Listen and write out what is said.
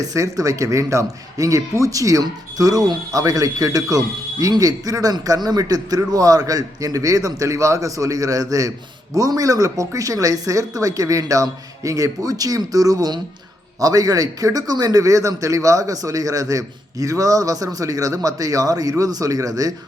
சேர்த்து வைக்க வேண்டாம். இங்கே பூச்சியும் துருவும் அவைகளை கெடுக்கும். இங்கே திருடன் கன்னமிட்டு திருடுவார்கள் என்று வேதம் தெளிவாக சொல்லுகிறது. பூமியில் உங்களை பொக்கிஷங்களை சேர்த்து வைக்க வேண்டாம். இங்கே பூச்சியும் துருவும் அவைகளை கெடுக்கும் என்று வேதம் தெளிவாக சொல்லுகிறது. 20வது வசனம் சொல்லுகிறது, மத்தேயு 6:20 சொல்கிறது.